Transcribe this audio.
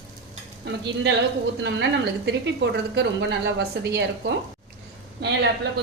நமக்கு இந்த அளவுக்கு ஊற்றினோம்னா நம்மளுக்கு திருப்பி போடுறதுக்கு ரொம்ப நல்லா வசதியாக இருக்கும். மேலாப்பில்.